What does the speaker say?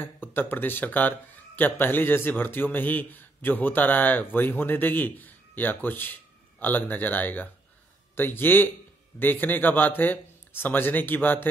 उत्तर प्रदेश सरकार क्या पहले जैसी भर्तियों में ही जो होता रहा है वही होने देगी या कुछ अलग नजर आएगा? तो ये देखने का बात है, समझने की बात है।